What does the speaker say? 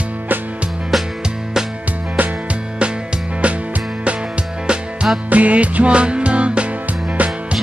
Apituana.